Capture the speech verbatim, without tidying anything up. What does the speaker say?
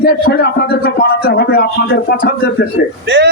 দেশ ছেড়ে আপনাদেরকে পালাতে হবে আপনাদের পছন্দের দেশে।